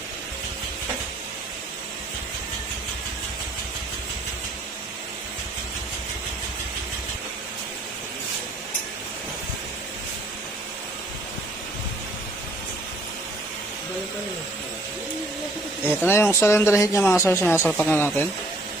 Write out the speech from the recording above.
Ito na yung cylinder head niya mga sir, sinasalpak na natin.